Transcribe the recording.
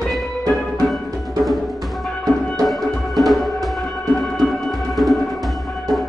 (no speech)